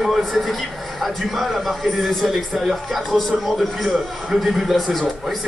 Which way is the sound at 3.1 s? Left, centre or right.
Centre.